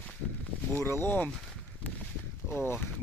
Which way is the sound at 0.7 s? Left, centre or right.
Left.